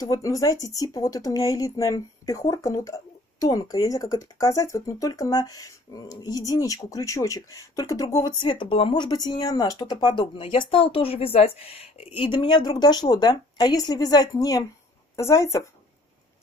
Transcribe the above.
Вот, ну, знаете, типа вот это у меня элитная пехорка, ну, вот тонкая, я не знаю, как это показать, вот, но только на единичку, крючочек, только другого цвета была, может быть, и не она, что-то подобное. Я стала тоже вязать, и до меня вдруг дошло, да, а если вязать не зайцев,